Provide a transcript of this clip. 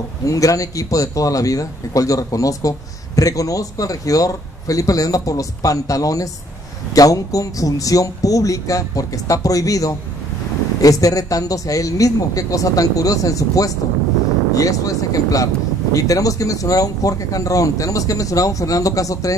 Un gran equipo de toda la vida, el cual yo reconozco. Reconozco al regidor Felipe Ledesma por los pantalones que aún con función pública, porque está prohibido, esté retándose a él mismo. Qué cosa tan curiosa en su puesto. Y eso es ejemplar. Y tenemos que mencionar a un Jorge Janrón, tenemos que mencionar a un Fernando Caso.